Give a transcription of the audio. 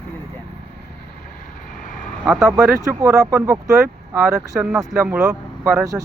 आता बरेचसे पोरं आपण बघतोय आरक्षण नसल्यामुळं बऱ्याचशा.